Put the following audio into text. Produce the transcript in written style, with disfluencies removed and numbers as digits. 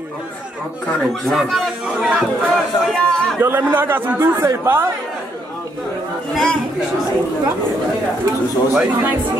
I'm kind of drunk. Yo, let me know I got some Douce, Bob.